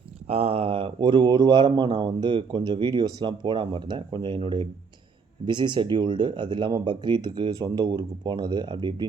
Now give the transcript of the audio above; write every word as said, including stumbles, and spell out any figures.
ஒரு ஒரு வாரமாக நான் வந்து கொஞ்சம் வீடியோஸ்லாம் போடாமல் இருந்தேன். கொஞ்சம் என்னுடைய பிஸி ஷெட்யூல்டு, அது இல்லாமல் பக்ரீத்துக்கு சொந்த ஊருக்கு போனது, அப்படி இப்படின்னு.